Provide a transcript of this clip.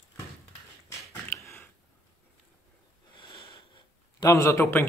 Dames, dat ook.